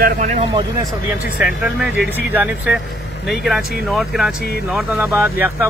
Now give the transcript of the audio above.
हम मौजूद हैं DMC central में। JDC की जानिब से नई कराची, नॉर्थ कराची, नॉर्थ अहमदाबाद, लियाकताबाद।